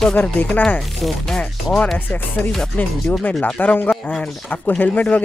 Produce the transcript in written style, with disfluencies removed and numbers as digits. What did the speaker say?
अगर देखना है तो मैं और ऐसे एक्सेसरीज अपने वीडियो में लाता रहूँगा। एंड आपको हेलमेट वगैरह।